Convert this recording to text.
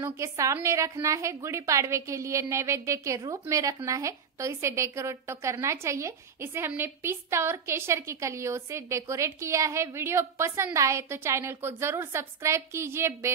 के सामने रखना है, गुड़ी पाड़वे के लिए नैवेद्य के रूप में रखना है, तो इसे डेकोरेट तो करना चाहिए। इसे हमने पिस्ता और केसर की कलियों से डेकोरेट किया है। वीडियो पसंद आए तो चैनल को जरूर सब्सक्राइब कीजिए, बेल।